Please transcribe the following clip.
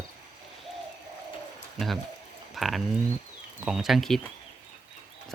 นะครับ ผานของช่างคิด